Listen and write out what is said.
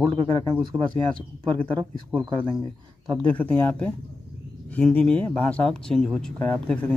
Hold करके रखेंगे, उसके बाद यहाँ से ऊपर की तरफ स्क्रॉल कर देंगे। तो आप देख सकते हैं यहाँ पे हिंदी में ये भाषा अब चेंज हो चुका है। आप देख सकते हैं।